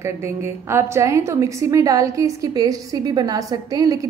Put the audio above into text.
कर देंगे। आप चाहें तो मिक्सी में डाल के इसकी पेस्ट सी भी बना सकते हैं, लेकिन